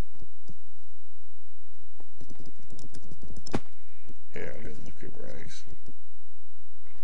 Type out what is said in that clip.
Here, I'll get some creeper eggs.